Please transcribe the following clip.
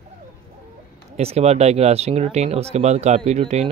इसके बाद die grafting routine, उसके बाद कापी रूटीन।